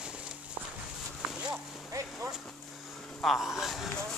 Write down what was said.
Yeah. Hey, Ah.